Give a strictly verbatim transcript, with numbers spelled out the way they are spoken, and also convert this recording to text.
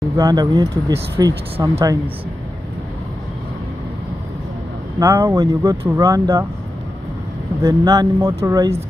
Uganda, we need to be strict sometimes. Now when you go to Rwanda, the non-motorized.